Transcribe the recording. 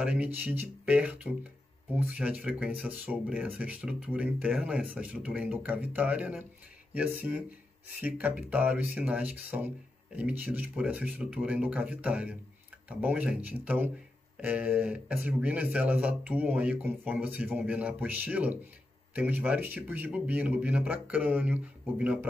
Emitir de perto pulsos de radiofrequência sobre essa estrutura interna, essa estrutura endocavitária, né? E assim se captar os sinais que são emitidos por essa estrutura endocavitária. Tá bom, gente? Então, essas bobinas, elas atuam aí, conforme vocês vão ver na apostila, temos vários tipos de bobina, bobina para crânio, bobina para